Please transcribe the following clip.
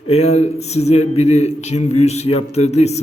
Eğer size biri cin büyüsü yaptırdıysa